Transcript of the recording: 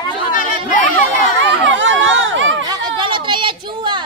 Yo lo traía Chuba.